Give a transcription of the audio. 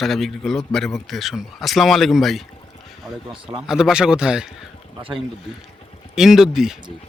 টাকা বিক্রি করলো, বাইরের মুখ থেকে শুনবো। আসসালামু আলাইকুম ভাই। ওয়ালাইকুম আসসালাম। আপনার বাসা কোথায়? বাসা ইন্দুদ্দি। ইন্দুদ্দি। জি।